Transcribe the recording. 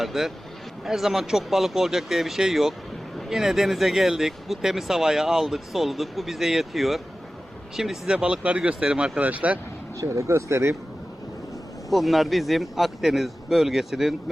Vardı. Her zaman çok balık olacak diye bir şey yok. Yine denize geldik. Bu temiz havayı aldık, soluduk. Bu bize yetiyor. Şimdi size balıkları göstereyim arkadaşlar. Şöyle göstereyim. Bunlar bizim Akdeniz bölgesinin.